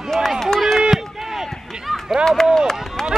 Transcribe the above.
Góry! Brawo!